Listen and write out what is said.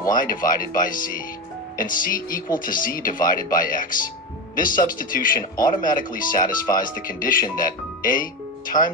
Y divided by Z, and C equal to Z divided by X. This substitution automatically satisfies the condition that A times